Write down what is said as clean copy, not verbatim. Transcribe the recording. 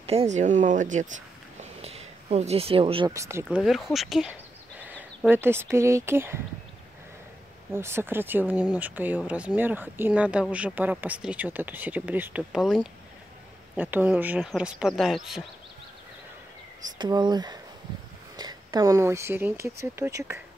Тензи, он молодец. Вот здесь я уже обстригла верхушки в этой спирейке. Сократила немножко ее в размерах. И надо уже пора постричь вот эту серебристую полынь. А то уже распадаются стволы. Там он мой серенький цветочек.